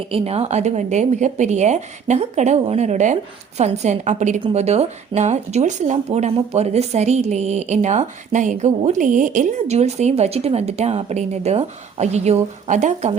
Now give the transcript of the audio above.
ஏன்னா அது வந்து மிகப்பெரிய நகைக்கடை ஓனரோட ஃபங்க்ஷன். அப்படி இருக்கும்போது நான் ஜுவல்ஸ் எல்லாம் போடாமல் போகிறது சரியில்லையே, ஏன்னா நான் எங்கள் ஊர்லேயே எல்லா ஜுவல்ஸையும் வச்சுட்டு வந்துட்டேன் அப்படின்னது. ஐயோ அதான்.